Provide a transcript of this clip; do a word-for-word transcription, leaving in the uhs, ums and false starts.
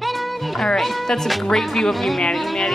All right, that's a great view of you, Maddie. Maddie.